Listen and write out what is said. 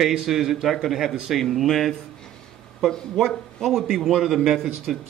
Spaces, it's not going to have the same length. But what would be one of the methods to